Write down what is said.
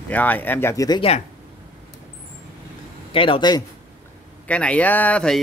Rồi em vào chi tiết nha. Cây đầu tiên, cây này á, thì.